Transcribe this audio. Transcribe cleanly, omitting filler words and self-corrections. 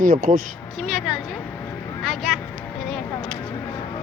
Ya koş. Kim yakalayacak? Ha gel. Beni yakalayacak.